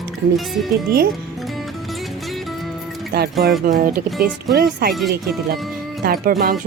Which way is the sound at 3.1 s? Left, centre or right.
Right.